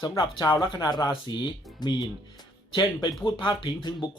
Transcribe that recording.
สำหรับชาวลัคนาราศีมีน เช่นไปพูดพาดพิงถึงบุค